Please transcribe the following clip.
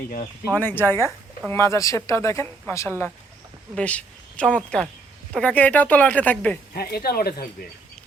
অনেক জায়গা এবং মাজার শেপটাও দেখেন মাশাআল্লাহ বেশ চমৎকার। তো কাকা এটাও তো লটে থাকবে? হ্যাঁ, এটা লটে থাকবে।